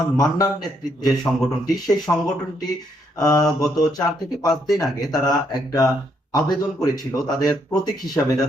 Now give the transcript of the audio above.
মান্নান নেতৃত্বে যে সংগঠনটি, সেই সংগঠনটি গত 4 থেকে 5 দিন আগে তারা একটা আবেদন করেছিল তাদের প্রতীক হিসাবে।